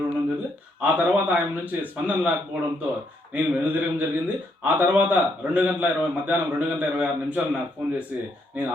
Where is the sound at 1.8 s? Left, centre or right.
Centre.